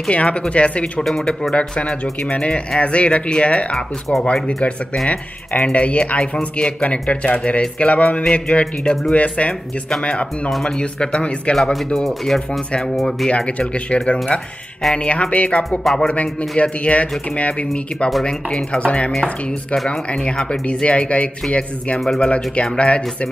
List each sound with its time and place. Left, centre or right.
0.1 s speech: left
11.7 s speech: centre
13.9 s speech: centre
15.8 s speech: centre
16.1 s speech: left
22.0 s speech: centre
22.3 s speech: left